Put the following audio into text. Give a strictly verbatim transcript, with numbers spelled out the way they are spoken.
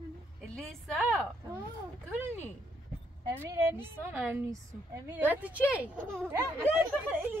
الیسا. کلنی. امیرنی. نیسان انیسو. امیرنی. تو چی؟